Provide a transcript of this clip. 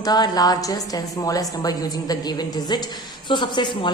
The largest and smallest number using the given digit. So सबसे smallest.